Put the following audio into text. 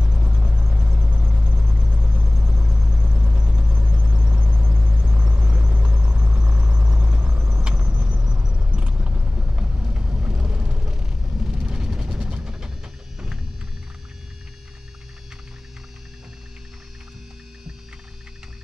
(no speech)